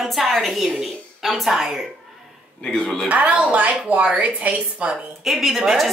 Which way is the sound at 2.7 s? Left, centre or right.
Centre.